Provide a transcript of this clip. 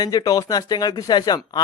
15 toss നഷ്ടങ്ങൾക്ക് ശേഷം.